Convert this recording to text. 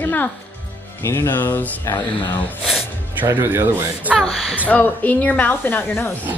Your mouth. In your nose, out your mouth. Try to do it the other way. Oh, in your mouth and out your nose.